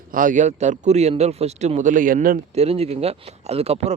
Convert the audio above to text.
ஆகையால் தற்குறி என்றால் ஃபஸ்ட்டு முதல்ல என்னன்னு தெரிஞ்சுக்கோங்க, அதுக்கப்புறம்.